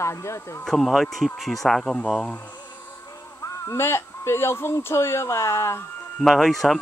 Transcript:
爛咗對。佢唔可以貼住晒個網。咩？有風吹啊嘛。唔係佢想。